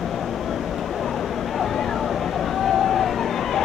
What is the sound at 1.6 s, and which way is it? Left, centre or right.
Vehicle, centre.